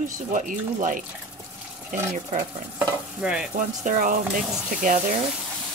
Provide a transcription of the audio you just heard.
Use what you like in your preference. Right. Once they're all mixed together,